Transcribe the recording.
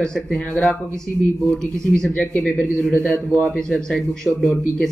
कर सकते हैं। अगर आपको किसी भी बोर्ड के किसी भी सब्जेक्ट के पेपर की ज़रूरत है तो वो आप इस वेबसाइट bookshop.pk।